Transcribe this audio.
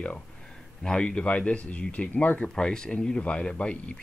And how you divide this is you take market price and you divide it by